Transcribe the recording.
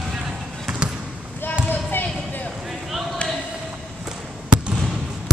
Got a little tangled there. Oakland.